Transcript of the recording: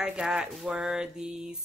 I got were these.